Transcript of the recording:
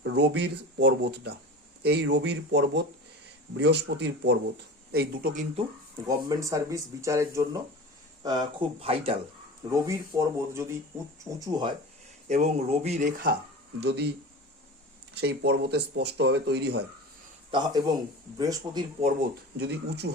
রবির পর্বতটা, এই রবির পর্বত, বৃহস্পতির পর্বত, এই দুটো কিন্তু গভর্নমেন্ট সার্ভিস বিচারের জন্য খুব ভাইটাল। রবির পর্বত যদি উঁচু হয় এবং রবি রেখা যদি সেই পর্বতে স্পষ্টভাবে তৈরি হয় তা এবং বৃহস্পতির পর্বত যদি উঁচু।